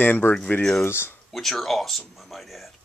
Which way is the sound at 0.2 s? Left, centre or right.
Left.